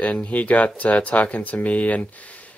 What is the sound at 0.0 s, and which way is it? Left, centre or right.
Speech, left.